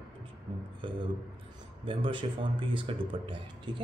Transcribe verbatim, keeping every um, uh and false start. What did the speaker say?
बेम्बर chiffon भी इसका दुपट्टा है, ठीक है।